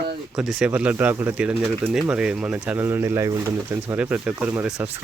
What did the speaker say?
కొద్దిసేపట్లో డ్రా కూడా తీయడం జరుగుతుంది. మరి మన ఛానల్ నుండి లైవ్ ఉంటుంది ఫ్రెండ్స్. మరి ప్రతి ఒక్కరు మరి సబ్స్క్రైబ్.